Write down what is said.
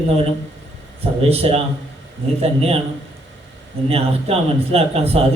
ുന്നവനും സർവേശ്വര നീ തന്നെയാണ്. നിന്നെ ആർക്കാ മനസ്സിലാക്കാൻ സാധിക്കും?